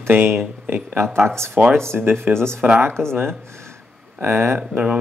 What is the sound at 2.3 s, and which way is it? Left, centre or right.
Speech, centre.